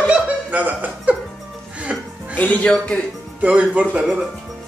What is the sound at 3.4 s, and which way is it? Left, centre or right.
Speech, centre.